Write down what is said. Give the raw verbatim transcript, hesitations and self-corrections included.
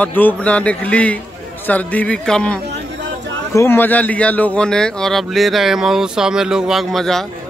और धूप ना निकली, सर्दी भी कम, खूब मज़ा लिया लोगों ने और अब ले रहे हैं महोत्सव में लोग बाग मज़ा।